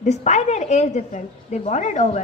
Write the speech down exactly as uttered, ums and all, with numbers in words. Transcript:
Despite their age difference, they bonded over.